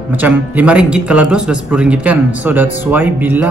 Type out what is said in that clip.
Macam 5 ringgit kalau dua sudah 10 ringgit kan. So that's why bila